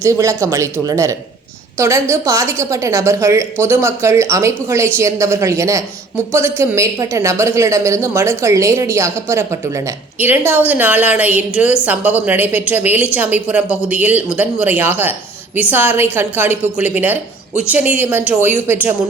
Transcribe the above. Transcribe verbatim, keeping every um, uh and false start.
விளக்கம் அளித்துள்ளனர். தொடர்ந்து பாதிக்கப்பட்ட நபர்கள், பொதுமக்கள், அமைப்புகளைச் சேர்ந்தவர்கள் என முப்பதுக்கும் மேற்பட்ட நபர்களிடமிருந்து மனுக்கள் நேரடியாக பெறப்பட்டுள்ளன. இரண்டாவது நாளான இன்று சம்பவம் நடைபெற்ற வேலுச்சாமிபுரம் பகுதியில் முதன்முறையாக விசாரணை கண்காணிப்பு குழுவினர் உச்சநீதிமன்ற ஓய்வு பெற்ற.